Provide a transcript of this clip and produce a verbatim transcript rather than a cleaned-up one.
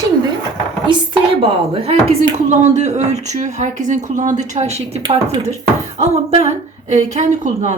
Şimdi isteğe bağlı. Herkesin kullandığı ölçü, herkesin kullandığı çay şekli farklıdır. Ama ben e, kendi kullandığım